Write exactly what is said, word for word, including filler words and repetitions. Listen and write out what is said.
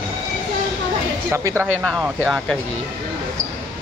Tapi terah enak kok, gek akeh iki.